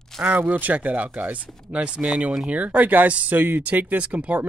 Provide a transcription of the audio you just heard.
We'll check that out, guys. Nice manual in here. All right, guys, so you take this compartment